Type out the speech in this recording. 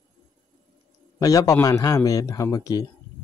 ระยะประมาณ 5 เมตรนะครับเมื่อกี้